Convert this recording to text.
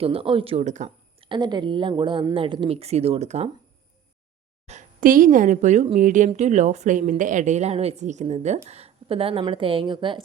ഒന്ന് ഒഴിച്ചു കൊടുക്കാം. എന്നിട്ടെല്ലാം കൂടെ നന്നായിട്ടൊന്ന് മിക്സ് ചെയ്ത് കൊടുക്കാം. തീ ഞാനിപ്പോൾ ഒരു medium to law ഫ്ലെയിമിന്റെ ഇടയിലാണ് വെച്ചിരിക്കുന്നത്. അപ്പോൾ ഇതാ നമ്മുടെ തേങ്ങയൊക്കെ.